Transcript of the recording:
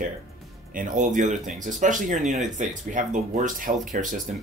And all of the other things, especially here in the United States. We have the worst healthcare system.